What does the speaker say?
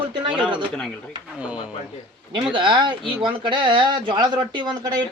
ತಿನ್ನಂಗಿಲ್ಲ ಅದು. ತಿನ್ನಂಗಿಲ್ಲ ರೀ. ನಿಮ್ಗ ಈಗ ಒಂದ್ ಕಡೆ ಜೋಳದ ರೊಟ್ಟಿ ಒಂದ್ ಕಡೆ.